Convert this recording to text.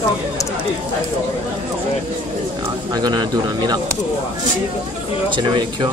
I'm gonna do the meet up. Generate a QR.